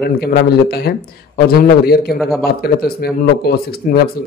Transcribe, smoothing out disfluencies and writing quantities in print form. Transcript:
Front camera मिल जाता है। और जब हम लोग रियर कैमरा का बात करें तो इसमें हम लोग को 16 मेगापिक्सल।